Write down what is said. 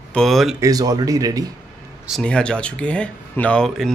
Pearl is already ready. Sneha जा चुके हैं। Now in